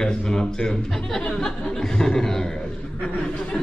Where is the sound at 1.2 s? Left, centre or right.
Left.